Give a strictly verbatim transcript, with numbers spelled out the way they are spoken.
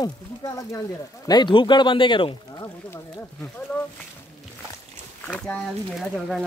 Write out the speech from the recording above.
क्या अलग ज्ञान दे रहा है? नहीं, धूपगढ़ बंद है कह रहा हूँ। हाँ वो तो बंद है ना। अरे क्या है, अभी मेला चल रहा है ना।